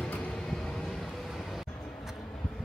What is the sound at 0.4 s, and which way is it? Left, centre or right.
Vehicle, centre.